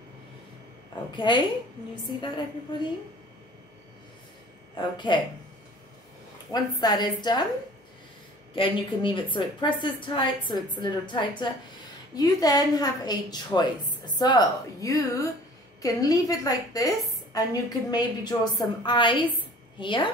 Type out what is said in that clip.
Okay, can you see that, everybody? Okay, once that is done, again, you can leave it so it presses tight, so it's a little tighter. You then have a choice. So you can leave it like this, and you could maybe draw some eyes here.